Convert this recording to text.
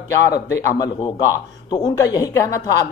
क्या रद्द अमल होगा। तो उनका यही कहना था।